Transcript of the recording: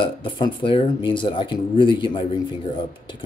The front flare means that I can really get my ring finger up to